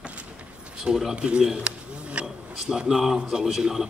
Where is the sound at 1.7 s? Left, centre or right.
Right.